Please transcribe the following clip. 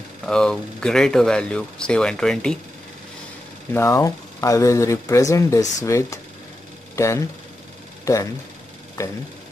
a greater value, say 120. Now I will represent this with 10, 10, 10.